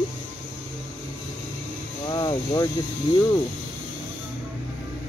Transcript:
Wow, gorgeous view.